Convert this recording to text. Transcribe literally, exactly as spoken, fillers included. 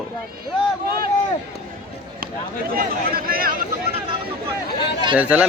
तर चला.